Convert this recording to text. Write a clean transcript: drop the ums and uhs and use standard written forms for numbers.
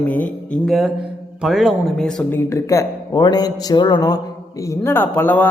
இங்கே பல்லவனுமே சொல்லிக்கிட்டு இருக்க. உடனே சோழனும் என்னடா பல்லவா?